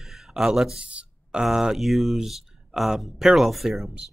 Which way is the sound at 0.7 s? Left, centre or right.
Centre.